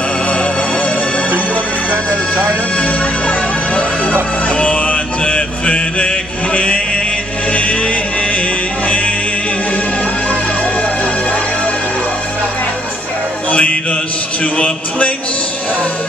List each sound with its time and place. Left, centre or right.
0.3 s music: left
1.9 s music: right
2.8 s music: left
13.5 s mantra: left
14.4 s a man's voice: left